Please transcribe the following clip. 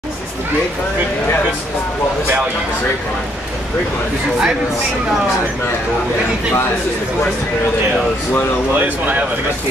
Good value. I haven't seen anything. Yeah. 101. The latest one I have, I think, is